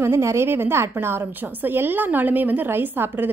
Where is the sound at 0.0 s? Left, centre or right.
Right.